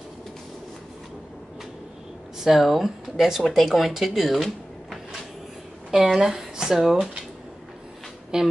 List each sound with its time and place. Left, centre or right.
2.5 s speech: centre
8.3 s a woman's voice: centre